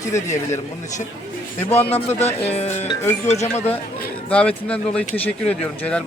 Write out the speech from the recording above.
De diyebilirim bunun için. Ve bu anlamda da Özgü Hocama da davetinden dolayı teşekkür ediyorum. Celal.